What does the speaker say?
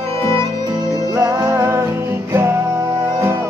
Bila engkau.